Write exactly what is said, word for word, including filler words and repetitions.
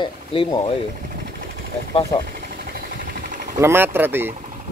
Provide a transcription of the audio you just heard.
lima iki. Eh, pas kok. enam meter iki.